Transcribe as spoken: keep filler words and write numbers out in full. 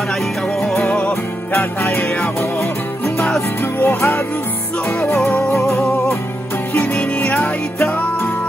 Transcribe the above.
ない顔をたたえ合おう。マスクを外そう。君に会いたい。